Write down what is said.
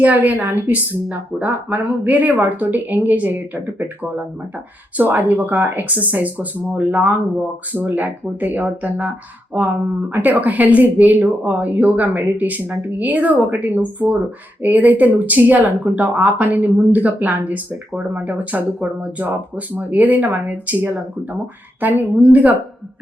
చేయాలి అని అనిపిస్తున్నా కూడా మనము వేరే వాటితోటి ఎంగేజ్ అయ్యేటట్టు పెట్టుకోవాలన్నమాట. సో అది ఒక ఎక్సర్సైజ్ కోసమో, లాంగ్ వాక్స్, లేకపోతే ఎవరితోన్నా అంటే ఒక హెల్దీ వేలో యోగా, మెడిటేషన్ లాంటివి ఏదో ఒకటి నువ్వు ఏదైతే నువ్వు చెయ్యాలనుకుంటావో ఆ పనిని ముందుగా ప్లాన్ చేసి పెట్టుకోవడం. అంటే ఒక చదువుకోవడమో, జాబ్ కోసమో, ఏదైనా మనం ఏది చేయాలనుకుంటామో దాన్ని ముందుగా.